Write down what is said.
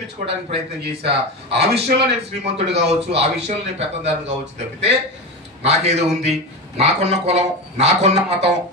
తెచ్చుకోవడానికి ప్రయత్నం చేశా. ఆ విషయంలో నేను శ్రీమంతుడు కావచ్చు, ఆ విషయంలో నేను పెత్తందారుని కావచ్చు, తప్పితే నాకేదో ఉంది, నాకున్న కులం, నాకున్న మతం.